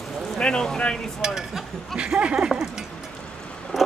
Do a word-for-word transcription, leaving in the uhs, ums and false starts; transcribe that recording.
Menom krajiny Slovensko.